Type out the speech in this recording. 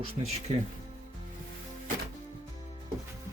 Навушнички.